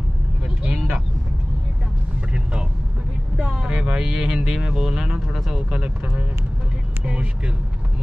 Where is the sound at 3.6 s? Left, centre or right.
Right.